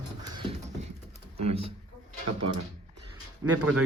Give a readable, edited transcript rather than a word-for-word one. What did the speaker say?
Ось, така пара. Не продаю.